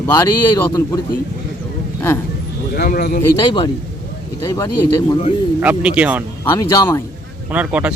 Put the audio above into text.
বাড়ি এই রতনপুরিতেই। হ্যাঁ, এইটাই বাড়ি, এটাই বাড়ি, এটাই মন্দির। আপনি কে হন? আমি জামাই। ওনার কটা?